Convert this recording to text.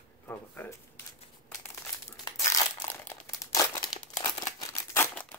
How about that?